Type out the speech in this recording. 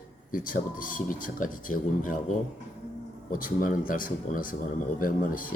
1차부터 12차까지 재구매하고 5천만원 달성 보너스 받으면 500만원씩.